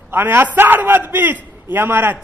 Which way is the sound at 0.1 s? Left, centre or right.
Right.